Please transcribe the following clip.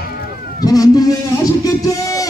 전 안 들려요. 아쉽겠죠?